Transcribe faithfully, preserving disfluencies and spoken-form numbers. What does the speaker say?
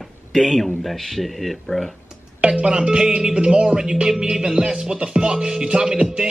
Damn, that shit hit, bruh. But I'm paying even more and you give me even less. What the fuck? You taught me to think.